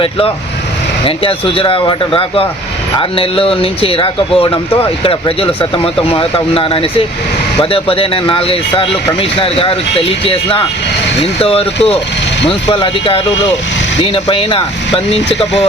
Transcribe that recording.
లో ఎన్టీఆర్ సుజనా వాటర్ రాక 6 నెలల నుంచి రాకపోవడంతో ఇక్కడ ప్రజలు సతమతమవుతా ఉన్నారనేసి పదే పదే నేను 4-5 సార్లు కమిషనర్ గారు తెలియచేసిన ఇంతవరకు మున్సిపల్ అధికారులు దీనిపైన స్పందించకపోవడం.